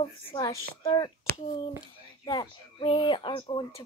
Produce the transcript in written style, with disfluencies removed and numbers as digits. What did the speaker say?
Slash 13 that we are going to.